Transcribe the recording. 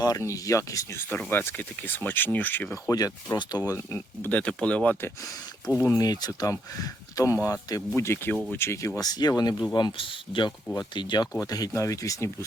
Гарні, якісні, здоровецькі, такі смачнющі виходять. Просто ви будете поливати полуницю, там, томати, будь-які овочі, які у вас є, вони будуть вам дякувати, дякувати, геть навіть вісні будуть.